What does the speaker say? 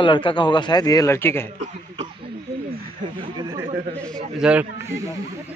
लड़का का होगा शायद, ये लड़की का है। इधर।